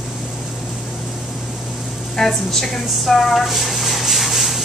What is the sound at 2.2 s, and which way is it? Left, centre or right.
Speech, centre.